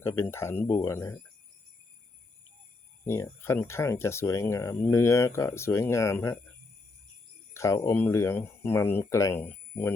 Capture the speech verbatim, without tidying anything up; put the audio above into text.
ก็เป็นฐานบัวนะฮะ เนี่ยค่อนข้างจะสวยงาม เนื้อก็สวยงามฮะ ขาวอมเหลืองมันแกล่งมวล